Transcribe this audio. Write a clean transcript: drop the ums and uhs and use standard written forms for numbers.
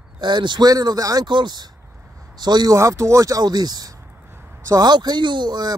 And swelling of the ankles. So you have to watch out this. So how can you